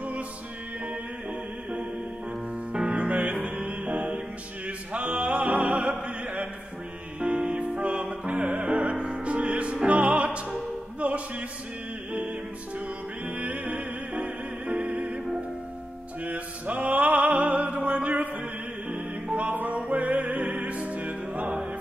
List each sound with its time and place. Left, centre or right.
2.9 s music: right
4.6 s opera: right
7.3 s music: right
16.3 s music: right
19.4 s music: right